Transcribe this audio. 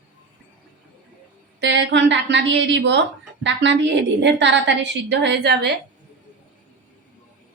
তো এখন ঢাকনা দিয়ে দিব। ঢাকনা দিয়ে দিলে তাড়াতাড়ি সিদ্ধ হয়ে যাবে।